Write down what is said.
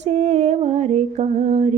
સેવા રે કરી.